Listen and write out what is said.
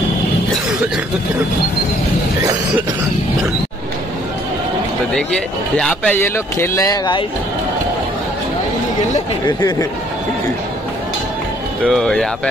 तो देखिए यहाँ पे ये लोग खेल रहे हैं गाइस। तो यहाँ पे।